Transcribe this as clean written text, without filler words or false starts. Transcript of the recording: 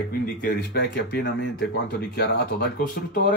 Quindi che rispecchia pienamente quanto dichiarato dal costruttore.